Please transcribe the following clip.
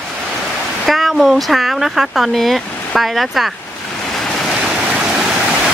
9 โมงเช้านะคะ ตอนนี้ไปแล้วจ้ะ